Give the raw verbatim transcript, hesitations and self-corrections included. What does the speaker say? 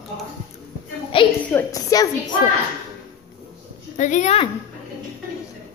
Eight foot, seven foot, thirty-nine.